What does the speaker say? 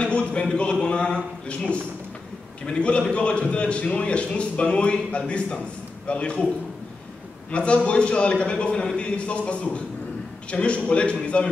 הניגוד בין ביקורת בונה לשמוס. כי בניגוד לביקורת שיוצרת שינוי, השמוס בנוי על distance ועל ריחוק. מצב בו אי אפשר לקבל באופן אמיתי סוף פסוק. כשמישהו קולט שהוא נזהר.